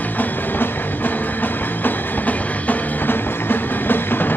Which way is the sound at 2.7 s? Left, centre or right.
Left.